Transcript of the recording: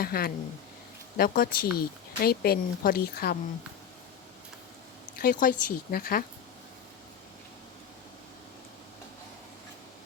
หั่น แล้วก็ฉีกให้เป็นพอดีคำ ค่อยๆฉีกนะคะ